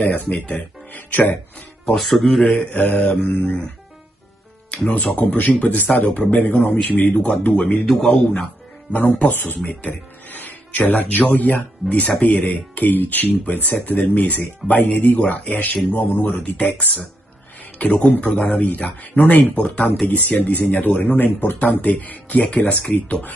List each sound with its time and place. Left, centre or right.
0.0 s speech: left
2.0 s a man's voice: centre
2.4 s speech: left
4.8 s speech: left
7.2 s speech: left
8.9 s speech: left